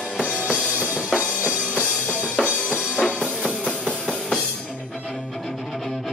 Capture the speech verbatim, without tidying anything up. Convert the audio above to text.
(no speech)